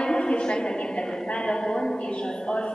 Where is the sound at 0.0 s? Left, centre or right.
Left.